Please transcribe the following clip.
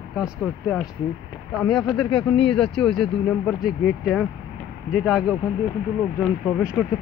কাজ করতে আসছি। তো আমি আপনাদেরকে এখন নিয়ে যাচ্ছি ওই যে 2 নম্বর যে গেটটা, যেটা আগে ওখান দিয়ে কিন্তু লোকজন প্রবেশ করতে।